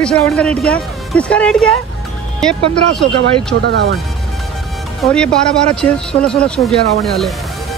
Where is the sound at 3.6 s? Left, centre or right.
Right.